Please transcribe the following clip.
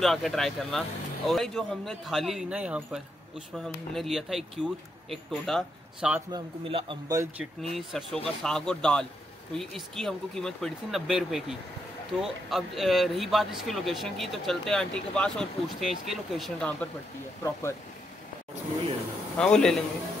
आके ट्राई करना। और जो हमने थाली ली ना यहाँ पर, उसमें हमने लिया था एक क्यूर, एक टोडा, साथ में हमको मिला अम्बल, चटनी, सरसों का साग और दाल। तो ये इसकी हमको कीमत पड़ी थी 90 रुपये की। तो अब रही बात इसकी लोकेशन की, तो चलते हैं आंटी के पास और पूछते हैं इसकी लोकेशन कहाँ पर पड़ती है प्रॉपर। हाँ वो ले लेंगे।